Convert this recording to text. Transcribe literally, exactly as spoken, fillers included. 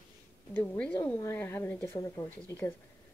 The reason why I have a different approach is because